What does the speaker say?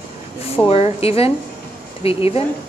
For even, to be even.